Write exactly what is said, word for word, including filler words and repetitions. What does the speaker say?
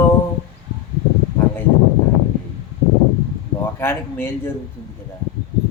పర్లేదు, తాగండి, లోకానికి మేలు జరుగుతుంది కదా.